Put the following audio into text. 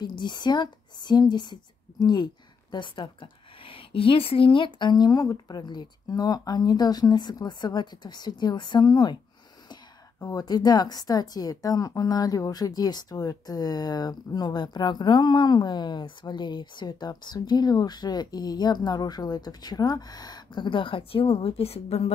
50-70 дней доставка. Если нет, они могут продлить, но они должны согласовать это все дело со мной. Вот. И да, кстати, там у Нали уже действует новая программа. Мы с Валерией все это обсудили уже. И я обнаружила это вчера, когда хотела выписать.